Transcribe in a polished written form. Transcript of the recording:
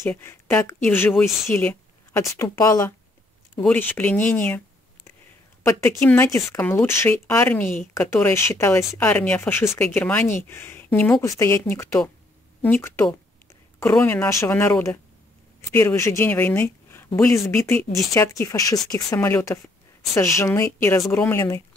Так и в живой силе. Отступала. Горечь пленения. Под таким натиском лучшей армией, которая считалась армия фашистской Германии, не мог устоять никто. Никто, кроме нашего народа. В первый же день войны были сбиты десятки фашистских самолетов, сожжены и разгромлены.